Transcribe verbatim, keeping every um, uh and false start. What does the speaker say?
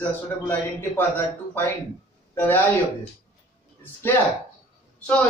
A suitable identity for that to find the value of this. It's clear. So.